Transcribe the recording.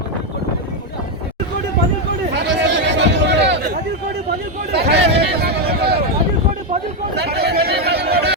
பதில் கொடு, பதில் கொடு, பதில் கொடு, பதில் கொடு, பதில் கொடு, பதில் கொடு.